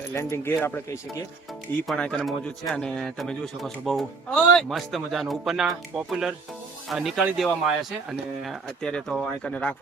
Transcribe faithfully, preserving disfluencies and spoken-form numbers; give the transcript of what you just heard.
Landing gear આપણે કહી શકીએ, એ પણ આ કને મોજૂદ છે. અને તમે જોઈ શકો છો, બહુ મસ્ત મજાનો ઉપરના પોપ્યુલર નીકાળી દેવામાં આવ્યા છે અને અત્યારે તો આ કને રાખવા.